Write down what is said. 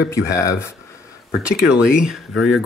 You have, particularly very